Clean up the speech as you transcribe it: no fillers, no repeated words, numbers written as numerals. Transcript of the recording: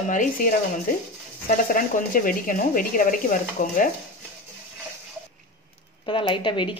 இந்த மாதிரி சீரகம் வந்து சடசடன்னு கொஞ்சம் வெடிக்கணும். வெடிக்கிற வரைக்கும் வறுத்துக்கோங்க. இப்போ தான் லைட்டாக வெடிக்க.